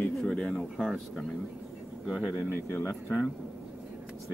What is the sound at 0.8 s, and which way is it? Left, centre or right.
Speech, centre.